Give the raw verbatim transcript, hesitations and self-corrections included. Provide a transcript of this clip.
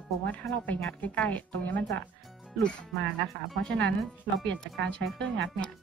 เพราะว่าถ้าเราไปงัดใกล้ๆ ตรงนี้มันจะหลุดออกมานะคะ เพราะฉะนั้นเราเปลี่ยนจากการใช้เครื่องงัดเนี่ย